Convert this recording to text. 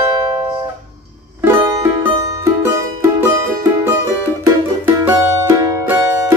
(no speech)